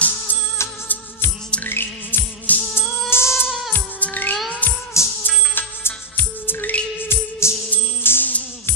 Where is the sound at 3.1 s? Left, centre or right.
Left.